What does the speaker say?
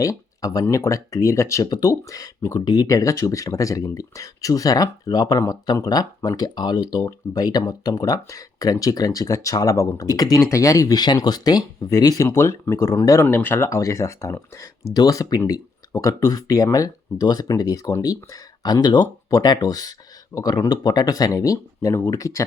అవన్నీ కూడా క్లియర్గా చెబుతూ మీకు డీటెయిల్గా చూపించడం అయితే జరిగింది. చూసారా, లోపల మొత్తం కూడా మనకి ఆలుతో, బయట మొత్తం కూడా క్రంచీ క్రంచీగా చాలా బాగుంటుంది. ఇక దీని తయారీ విషయానికి వస్తే వెరీ సింపుల్, మీకు 2 నిమిషాల్లో అవజేసేస్తాను. దోశ పిండి ఒక 250 ml dosa పిండి తీసుకోండి. అందులో పొటాటోస్ ఒక 2 పొటాటోస్ అనేవి నేను ఉడికి.